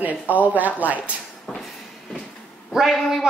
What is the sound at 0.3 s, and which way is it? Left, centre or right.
Speech, right.